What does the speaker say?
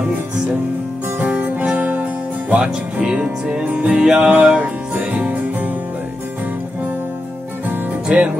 He'd say, watch the kids in the yard as they play. Content.